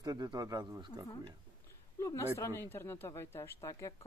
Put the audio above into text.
Wtedy to od razu wyskakuje. Lub na stronie internetowej też, tak. Jak